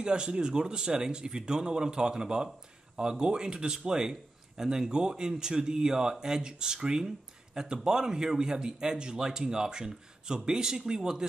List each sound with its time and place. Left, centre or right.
0.0 s a man's voice: right